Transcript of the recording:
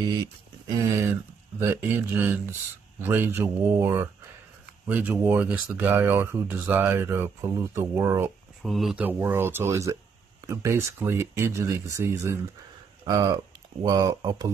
And the engines rage a war against the Gaiark who desire to pollute the world. So it's basically engining season, while a